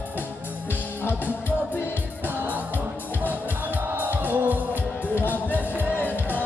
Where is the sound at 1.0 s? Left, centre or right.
Left.